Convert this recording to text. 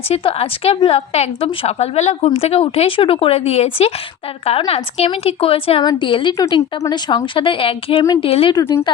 তো আজকের ব্লগটা একদম সকালবেলা ঘুম থেকে উঠেই শুরু করে দিয়েছি। তার কারণ আজকে আমি ঠিক করেছি আমার ডেলি রুটিনটা, মানে সংসারের একঘেয়েমি ডেলি রুটিনটা।